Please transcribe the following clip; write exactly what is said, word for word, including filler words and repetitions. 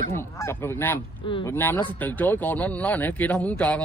Gặp người Việt Nam, Ừ. Việt Nam nó sẽ từ chối cô, nó nói này kia, nó không muốn cho.